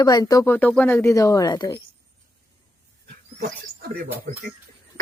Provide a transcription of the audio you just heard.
पण तो पण अगदी जवळ आहे. अरे बापरे.